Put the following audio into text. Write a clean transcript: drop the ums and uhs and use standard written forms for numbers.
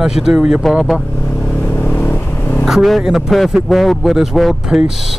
As you do with your barber. Creating a perfect world where there's world peace.